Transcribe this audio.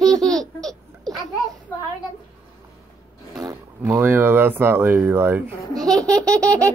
Melina, that's not ladylike.